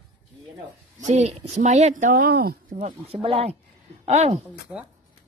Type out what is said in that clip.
Si Mayet, oo. Si Balay. Oh.